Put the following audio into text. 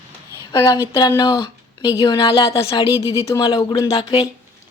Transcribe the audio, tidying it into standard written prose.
बघा मित्रांनो, मी घेऊन आला आता साडी. दीदी तुम्हाला उघडून दाखवेल.